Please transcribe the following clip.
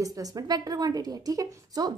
Displacement vector quantity है, ठीक है। सो।